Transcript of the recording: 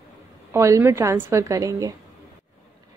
Oil में transfer करेंगे।